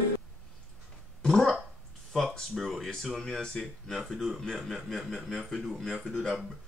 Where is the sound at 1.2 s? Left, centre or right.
Centre.